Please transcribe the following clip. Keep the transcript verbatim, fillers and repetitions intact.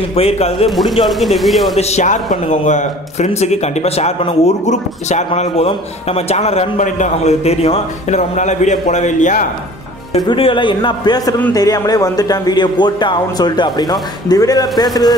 போயிருக்காது. முடிஞ்ச அளவுக்கு இந்த வீடியோ வந்து ஷேர் பண்ணுங்க, உங்கள் ஃப்ரெண்ட்ஸுக்கு கண்டிப்பாக ஷேர் பண்ணுங்க. ஒரு குரூப் ஷேர் பண்ணாலும் போதும், நம்ம சேனல் ரன் பண்ணிட்டு அவங்களுக்கு தெரியும். ஏன்னா ரொம்ப நாளாக வீடியோ போடவே இல்லையா. இந்த வீடியோவில் என்ன பேசுறதுன்னு தெரியாமலே வந்துட்டேன், வீடியோ போட்டு ஆகும்னு சொல்லிட்டு அப்படின்னும் இந்த வீடியோவில் பேசுறது.